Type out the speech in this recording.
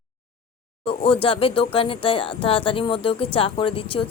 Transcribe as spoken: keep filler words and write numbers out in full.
তো ও যাবে দোকানে, তাই তাড়াতাড়ির মধ্যে ওকে চা করে দিচ্ছি। ও।